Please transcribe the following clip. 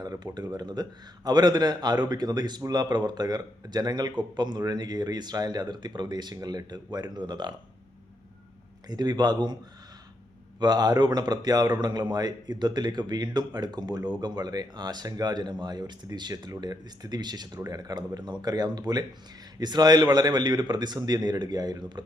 റിപ്പോർട്ടുകൾ വരുന്നത്. അവരതിന് ആരോപിക്കുന്നത് ഹിസ്ബുള്ള പ്രവർത്തകർ ജനങ്ങൾക്കൊപ്പം നുഴഞ്ഞു കയറി ഇസ്രായേലിന്റെ അതിർത്തി പ്രദേശങ്ങളിലേക്ക് വരുന്നു എന്നതാണ്. ഇരുവിഭാഗവും ആരോപണ പ്രത്യാരോപണങ്ങളുമായി യുദ്ധത്തിലേക്ക് വീണ്ടും അടുക്കുമ്പോൾ ലോകം വളരെ ആശങ്കാജനമായ ഒരു സ്ഥിതിവിശേഷത്തിലൂടെയാണ് കടന്നു വരുന്നത്. നമുക്കറിയാവുന്നതുപോലെ ഇസ്രായേൽ വളരെ വലിയൊരു പ്രതിസന്ധിയെ നേരിടുകയായിരുന്നു.